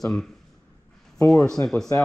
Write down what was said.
Four simply.